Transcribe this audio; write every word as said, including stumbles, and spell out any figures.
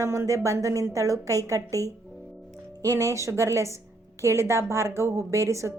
ಮುಂದೆ ಬಂದು ನಿಂತಳು ಕೈಕಟ್ಟಿ. ಏನೇ ಶುಗರ್ಲೆಸ್? ಕೇಳಿದ ಭಾರ್ಗವ್ ಹುಬ್ಬೇರಿಸುತ್ತ.